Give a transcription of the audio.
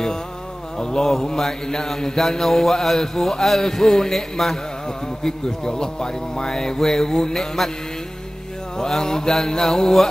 Allahumma inna anzalna wa alfu alfu nikmah. Mugi-mugi Gusti Allah paring maewu nikmat. Wa anzalnahu wa.